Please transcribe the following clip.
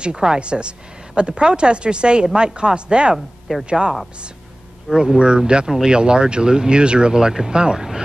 Crisis. But the protesters say it might cost them their jobs. We're definitely a large user of electric power.